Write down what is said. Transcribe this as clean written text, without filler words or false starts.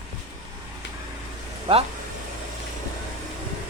വാ.